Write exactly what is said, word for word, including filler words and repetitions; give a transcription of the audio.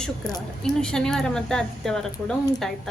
ಶುಕ್ರವಾರ, ಇನ್ನು ಶನಿವಾರ ಮತ್ತು ಆದಿತ್ಯವಾರ ಕೂಡ ಉಂಟಾಯ್ತಾ.